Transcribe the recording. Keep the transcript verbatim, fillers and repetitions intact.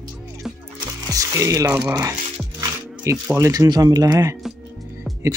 इसके अलावा एक पॉलीथीन सा मिला है। एक।